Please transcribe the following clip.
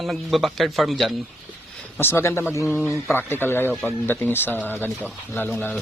Nagba-backyard farm dyan, mas maganda maging practical kayo pagdating sa ganito, lalong-lalo.